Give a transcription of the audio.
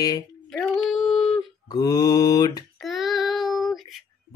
Good.